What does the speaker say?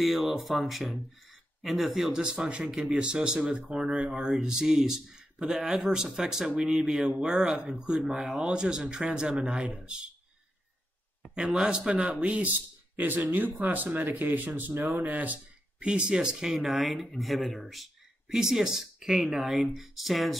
Endothelial function. Endothelial dysfunction can be associated with coronary artery disease, but the adverse effects that we need to be aware of include myalgias and transaminitis. And last but not least is a new class of medications known as PCSK9 inhibitors. PCSK9 stands